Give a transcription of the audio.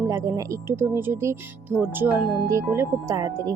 লাগে না, একটু তুমি যদি ধৈর্য আর মন দিয়ে করলে খুব তাড়াতাড়ি।